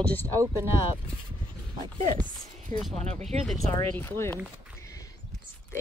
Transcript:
Just open up like this. Here's one over here that's already bloomed. It's